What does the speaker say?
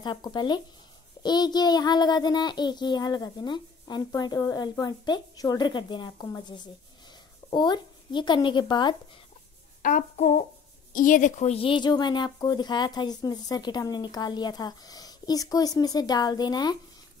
था आपको पहले, एक ये यहाँ लगा देना है, एक ये यहाँ लगा देना है, एन पॉइंट और एल पॉइंट पे शोल्डर कर देना है आपको मज़े से। और ये करने के बाद आपको ये देखो, ये जो मैंने आपको दिखाया था जिसमें से सर्किट हमने निकाल लिया था, इसको इसमें से डाल देना है।